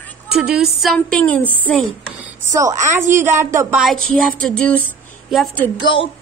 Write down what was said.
To do something insane. So as you got the bike, you have to go.